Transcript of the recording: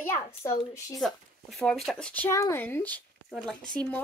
Yeah, so she's... So, before we start this challenge, if you would like to see more.